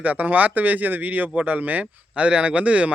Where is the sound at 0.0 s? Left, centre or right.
Right.